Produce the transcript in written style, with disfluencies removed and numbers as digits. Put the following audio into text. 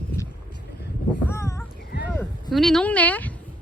눈이 녹네.